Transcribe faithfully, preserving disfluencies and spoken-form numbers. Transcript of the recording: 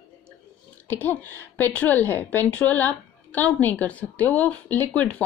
ठीक है। पेट्रोल है, पेट्रोल आप काउंट नहीं कर सकते हो, वो लिक्विड।